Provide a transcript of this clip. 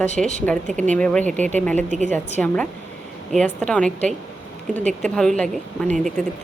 শেষ, গাড়ি থেকে নেমে আবার হেঁটে হেঁটে ম্যালের দিকে যাচ্ছি আমরা। এই রাস্তাটা অনেকটাই কিন্তু দেখতে ভালোই লাগে, মানে দেখতে দেখতে।